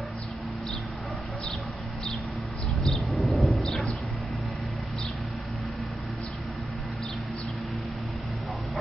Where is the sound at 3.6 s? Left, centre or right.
Centre.